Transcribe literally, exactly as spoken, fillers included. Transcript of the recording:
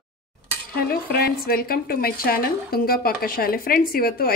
Hello friends, welcome to my channel Tunga Pakashale. Friends, ಇವತ್ತು.